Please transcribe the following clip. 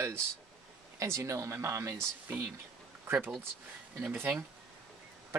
As you know, my mom is being crippled and everything. But